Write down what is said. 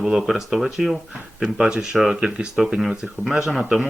Було користувачів, тим паче, що кількість токенів цих обмежена, тому.